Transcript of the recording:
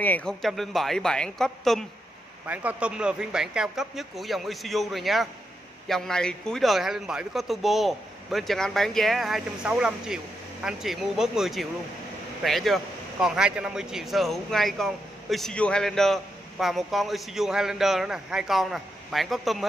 2007 bản Custom. Bản Custom là phiên bản cao cấp nhất của dòng Isuzu rồi nhá. Dòng này cuối đời 207 mới có turbo. Bên Trần Anh bán giá 265 triệu, anh chị mua bớt 10 triệu luôn. Rẻ chưa? Còn 250 triệu sở hữu ngay con Isuzu Highlander và một con Isuzu Highlander nữa nè, hai con nè, bản Custom.